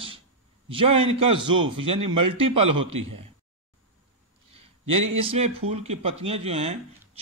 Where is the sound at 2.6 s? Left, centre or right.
Right.